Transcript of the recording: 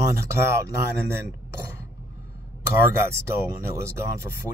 On cloud nine, and then car got stolen. It was gone for